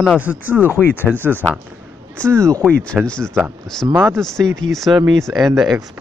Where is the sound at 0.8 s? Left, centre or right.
Centre.